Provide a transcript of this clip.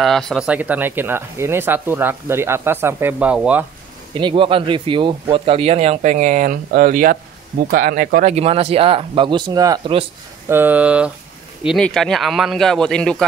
Selesai kita naikin, A. Ini satu rak dari atas sampai bawah. Ini gua akan review buat kalian yang pengen lihat bukaan ekornya gimana sih, A, bagus nggak? Terus ini ikannya aman nggak buat indukan?